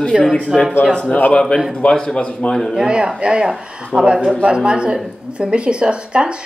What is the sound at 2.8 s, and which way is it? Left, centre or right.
A woman's voice, right.